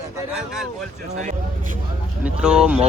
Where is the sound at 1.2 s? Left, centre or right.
Right.